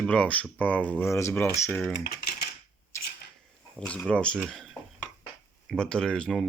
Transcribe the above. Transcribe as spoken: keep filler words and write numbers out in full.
Розібравши, пав- розібравши, розібравши батарею з ноутбука.